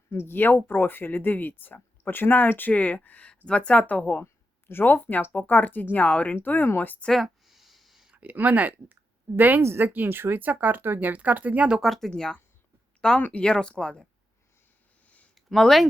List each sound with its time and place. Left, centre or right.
0.1 s speech: left
4.7 s speech: left
7.1 s a sound: centre
8.1 s speech: right
9.6 s a woman's voice: right
9.8 s speech: right
11.1 s speech: right
11.8 s speech: centre
12.1 s speech: centre
15.4 s a sound: centre